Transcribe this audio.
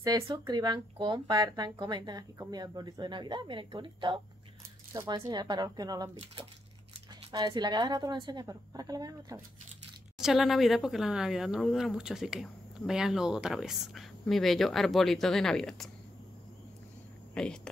Se suscriban, compartan, comenten aquí con mi arbolito de Navidad. Miren qué bonito. Se lo puedo enseñar para los que no lo han visto. Para decirle a cada rato lo enseño, pero para que lo vean otra vez. Echar la Navidad porque la Navidad no dura mucho, así que véanlo otra vez. Mi bello arbolito de Navidad. Ahí está.